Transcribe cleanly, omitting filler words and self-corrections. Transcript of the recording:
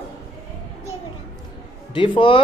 D for.